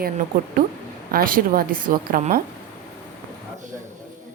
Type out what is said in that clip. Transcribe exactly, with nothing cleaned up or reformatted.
ಕೊಟ್ಟು ಆಶೀರ್ವಾದಿಸುವ ಕ್ರಮ.